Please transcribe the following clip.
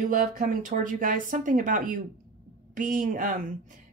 Love coming towards you guys. Something about you being